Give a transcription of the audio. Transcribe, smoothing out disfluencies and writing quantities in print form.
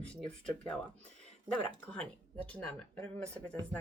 Się nie przyczepiała. Dobra, kochani, zaczynamy. Robimy sobie ten znak.